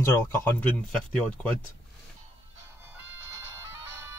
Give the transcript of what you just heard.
Are like 150 odd quid.